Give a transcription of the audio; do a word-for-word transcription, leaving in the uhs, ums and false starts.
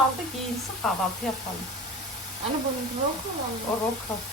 Aldı, giyinsin, kahvaltı yapalım. Anne, bunun roka. O roka.